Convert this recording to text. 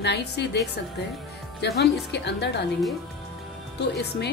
Knife से देख सकते हैं, जब हम इसके अंदर डालेंगे तो इसमें।